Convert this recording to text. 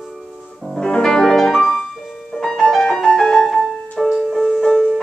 (no speech)